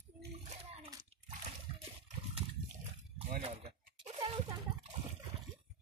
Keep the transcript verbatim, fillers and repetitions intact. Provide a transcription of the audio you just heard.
म नि हल्का। उचाल उचाल त।